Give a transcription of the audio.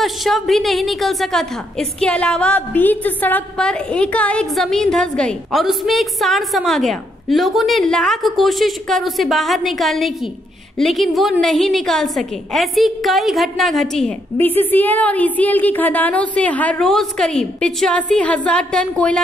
शव भी नहीं निकल सका था। इसके अलावा बीच सड़क पर एकाएक जमीन धंस गई और उसमें एक सांड समा गया। लोगों ने लाख कोशिश कर उसे बाहर निकालने की, लेकिन वो नहीं निकाल सके। ऐसी कई घटना घटी है। बीसीसीएल और ईसीएल की खदानों से हर रोज करीब 85,000 टन कोयला।